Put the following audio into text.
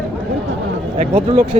এক ভদ্রলোক।